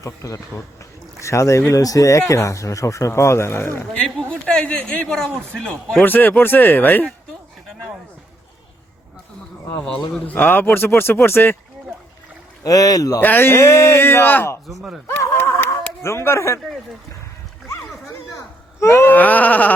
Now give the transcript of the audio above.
টকটকা ঠোঁট। সাদা এগুলো হচ্ছে একের হাঁস, সবসময় পাওয়া যায় না। এই পুকুরটা এই যে এই বরাবর ছিল, পড়ছে পড়ছে ভাই, সেটা নেওয়া হয়েছে। পড়ছে পড়ছে পড়ছে। এই ল, এই জুম করেন।